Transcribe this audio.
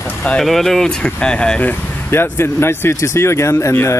Hi. Hello, hello. Hi, hi. Yeah, it's nice to see you again. And